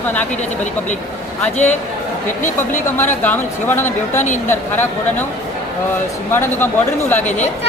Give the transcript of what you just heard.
નાખી દે છે બધી પબ્લિક. આજે કેટલી પબ્લિક અમારા ગામ છેવાડાના બેવટાની અંદર ખારા ખોડાનો સીમાડાનું ગામ બોર્ડરનું લાગે છે.